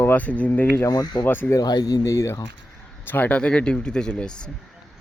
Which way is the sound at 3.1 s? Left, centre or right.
Left.